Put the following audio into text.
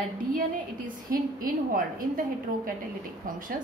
DNA, it is involved in the heterocatalytic functions.